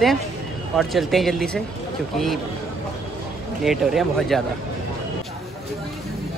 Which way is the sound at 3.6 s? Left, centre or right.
Centre.